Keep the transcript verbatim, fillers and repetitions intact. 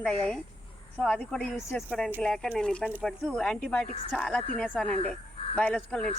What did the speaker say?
అయ్యాయి. సో అది కూడా యూస్ చేసుకోవడానికి లేక నేను ఇబ్బంది పడుతూ యాంటీబయాటిక్స్ చాలా తినేసానండి. బయాలజికల్.